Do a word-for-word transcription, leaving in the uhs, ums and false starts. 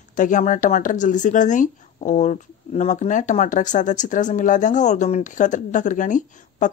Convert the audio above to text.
ताकि हमारा टमाटर जल्दी से गल जाए। और नमक ने टमाटर के साथ अच्छी तरह से मिला देंगे और दो मिनट की खातर ढक के पक।